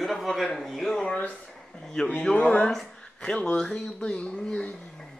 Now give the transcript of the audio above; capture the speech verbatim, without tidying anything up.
Beautiful than yours. Yo- You yours. Hello, how you doing?